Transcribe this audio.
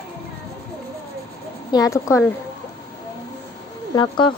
เนี่ยทุกคน แล้วก็